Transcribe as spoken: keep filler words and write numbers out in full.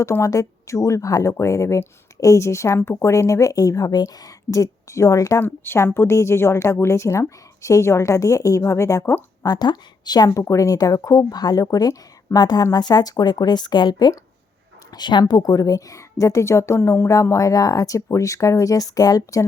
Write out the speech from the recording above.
তোমাদের চুল ভালো করে দেবে। এই যে শ্যাম্পু করে নেবে এইভাবে, যে জলটা শ্যাম্পু দিয়ে যে জলটা গুলেছিলাম সেই জলটা দিয়ে এইভাবে দেখো মাথা শ্যাম্পু করে নিতে হবে। খুব ভালো করে মাথা ম্যাসাজ করে করে স্ক্যাল্পে শ্যাম্পু করবে, যাতে যত নোংরা ময়লা আছে পরিষ্কার হয়ে যায়, স্ক্যাল্প যেন।